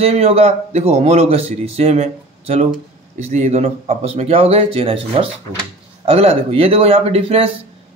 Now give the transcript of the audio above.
Same ही होगा। देखो homologous series same है, चलो इसलिए ये दोनों आपस में क्या हो गए, चेन आइसोमर्स हो गए। अगला देखो, ये देखो यहाँ पे डिफरेंस।